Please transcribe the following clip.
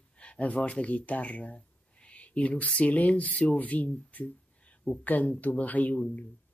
a voz da guitarra, e no silêncio ouvinte o canto me reúne.